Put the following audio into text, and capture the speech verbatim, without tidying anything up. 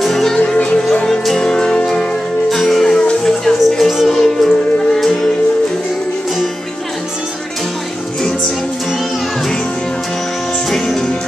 Downstairs. We can at six thirty in the morning. Eating, breathing, dreaming.